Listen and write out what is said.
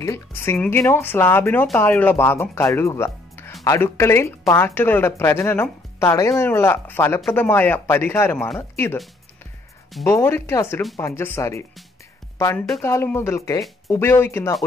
സിങ്കിനോ സ്ലാബിനോ താഴെയുള്ള ഭാഗം കഴുകുക. അടുക്കളയിൽ പാറ്റകളുടെ പ്രജനനം തടയുന്നതിനുള്ള ഫലപ്രദമായ പരിഹാരമാണ് ഇത്. ബോറിക് ആസിഡും പഞ്ചസാരയും പണ്ട് കാലം മുതൽക്കേ ഉപയോഗിക്കുന്ന.